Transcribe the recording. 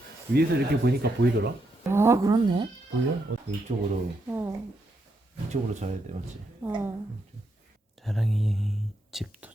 위에서 이렇게 보니까 보이더라? 아, 그렇네. 보여? 이쪽으로 어. 이쪽으로 자야 돼, 맞지? 어. 자랑이 집.